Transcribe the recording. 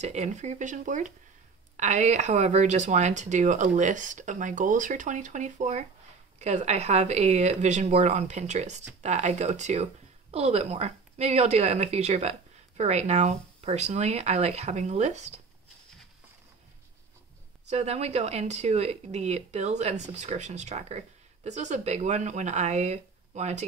In for your vision board. I, however, just wanted to do a list of my goals for 2024 because I have a vision board on Pinterest that I go to a little bit more. Maybe I'll do that in the future, but for right now, personally, I like having a list. So then we go into the bills and subscriptions tracker. This was a big one when I wanted to